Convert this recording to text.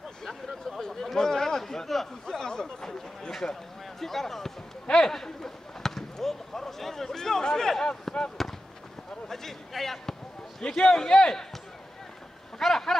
Ей! Екеуің, ей! Қара, қара.